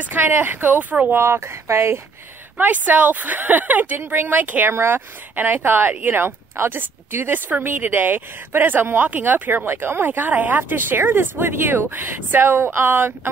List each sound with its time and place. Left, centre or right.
0.0 s speech: right
1.2 s speech: right
2.5 s speech: centre